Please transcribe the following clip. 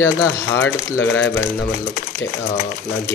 ज़्यादा हार्ड लग रहा है बनना, मतलब कि अपना।